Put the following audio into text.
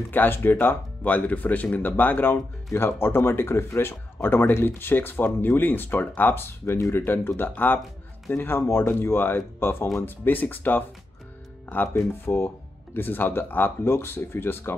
Cache data while refreshing in the background. You have automatic refresh, automatically checks for newly installed apps when you return to the app. Then you have modern UI, performance, basic stuff, app info. This is how the app looks. If you just come.